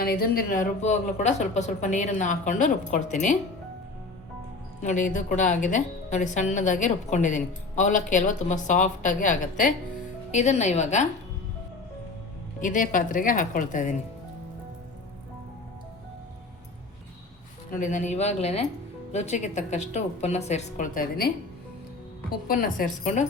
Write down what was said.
ನಾನು ಇದನ್ನು ರುಬ್ಬುವಾಗಲೂ ಕೂಡ ಸ್ವಲ್ಪ ಸ್ವಲ್ಪ ನೀರನ್ನು ಹಾಕ್ಕೊಂಡು ರುಬ್ಕೊಳ್ತೀನಿ. ನೋಡಿ, ಇದು ಕೂಡ ಆಗಿದೆ. ನೋಡಿ, ಸಣ್ಣದಾಗಿ ರುಬ್ಕೊಂಡಿದ್ದೀನಿ. ಅವಲಕ್ಕಿ ಅಲ್ವಾ, ತುಂಬ ಸಾಫ್ಟಾಗಿ ಆಗುತ್ತೆ. ಇದನ್ನು ಇವಾಗ ಇದೇ ಪಾತ್ರೆಗೆ ಹಾಕ್ಕೊಳ್ತಾ ಇದ್ದೀನಿ. ನೋಡಿ, ನಾನು ಇವಾಗಲೇ ರುಚಿಗೆ ತಕ್ಕಷ್ಟು ಉಪ್ಪನ್ನು ಸೇರಿಸ್ಕೊಳ್ತಾ ಇದ್ದೀನಿ. ಉಪ್ಪನ್ನು ಸೇರಿಸ್ಕೊಂಡು.